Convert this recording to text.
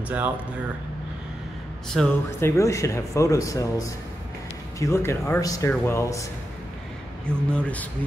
Out there. So they really should have photocells. If you look at our stairwells, you'll notice we